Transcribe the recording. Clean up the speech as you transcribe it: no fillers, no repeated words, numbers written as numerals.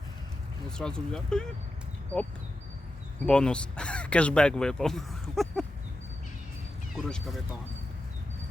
Ну, сразу взяв. Оп. Бонус. Кешбек випав. Курочка випала.